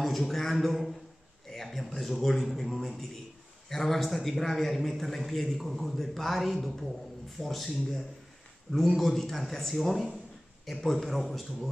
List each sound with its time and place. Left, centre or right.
0.0 s a man's voice: centre